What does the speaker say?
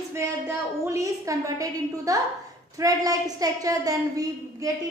Where the wool is converted into the thread like structure, then we get